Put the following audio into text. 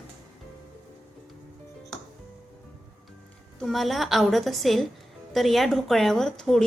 तुम्हाला आवडत असेल तर या ढोकळ्यावर थोडी